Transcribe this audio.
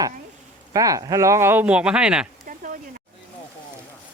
ป้าถ้าลองเอาหมวกมาให้นะ จันโทอยู่ไหน